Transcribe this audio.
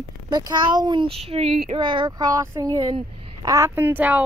McCowan Street Rail Crossing in Athens,